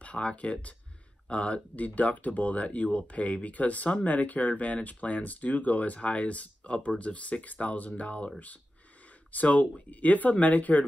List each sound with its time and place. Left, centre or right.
0.0 s speech: left
9.3 s speech: left